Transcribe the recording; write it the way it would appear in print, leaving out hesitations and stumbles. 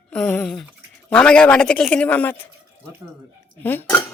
ಹ್ಞೂ, ಮಾಮಾಗ ಬಾಂಡೆ ತಿಕ್ಲ್ತೀನಿ ಮಾಮ. ಹ್ಞೂ.